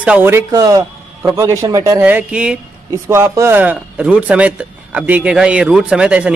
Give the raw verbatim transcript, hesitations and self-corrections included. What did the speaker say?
इसका और एक प्रोपोगेशन मैटर है कि इसको आप रूट समेत, अब देखिएगा ये रूट समेत ऐसा।